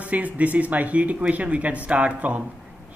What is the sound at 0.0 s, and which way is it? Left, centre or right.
A woman's voice, right.